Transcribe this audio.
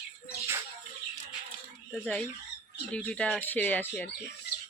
তো যাই, ডিউটিটা সেরে আসি আর কি।